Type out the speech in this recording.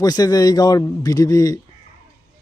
কৈছে যে এই গাঁৱৰ VDP।